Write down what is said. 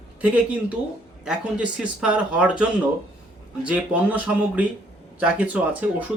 থেকে কিন্তু এখন যে সিজফায়ার হওয়ার জন্য যে পণ্য সামগ্রী যা কিছু আছে, ওষুধ।